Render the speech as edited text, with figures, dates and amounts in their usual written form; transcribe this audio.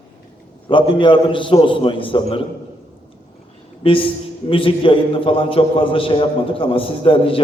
Rabbim yardımcısı olsun o insanların. Biz müzik yayınını falan çok fazla şey yapmadık ama sizden rica